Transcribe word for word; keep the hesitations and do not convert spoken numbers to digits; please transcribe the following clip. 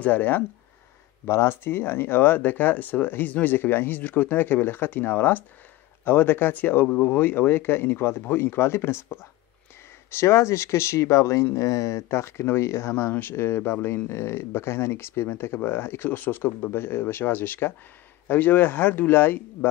جارەیان بەڕاستی ینی ئەوە دەکا هیچ noise ێکە، یعنی هیچ دوورکەوتنەوەیەکە بێ لە خەتی ناوەڕاست، ئەوە دەکات چی؟ ئەوە بەهۆی ئەوەیە کە inequality، بەهۆی inequality principle ە. شێوازیش کەشی با بڵین تاقیکردنەوەی هەمان با بڵین بەکارهێنانی experiment ەکە بە oscilloscope بە شێوازێشکە، ئەویش ئەوەیە هەردوو لای.